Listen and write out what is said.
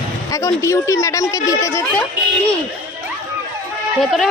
এখন ডিউটি ম্যাডামকে দিতে যেতে। ভেতরে।